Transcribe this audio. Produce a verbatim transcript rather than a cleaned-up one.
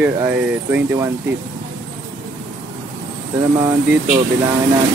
Here ay twenty-one teeth. Ito naman dito, bilangin natin.